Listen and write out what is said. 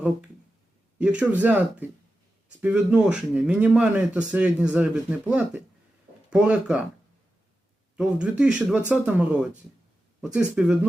Роки. Якщо взяти співвідношення мінімальної та середньої заробітної плати по рокам, то в 2020 році оце співвідношення